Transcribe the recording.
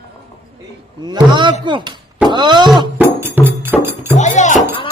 నాకు.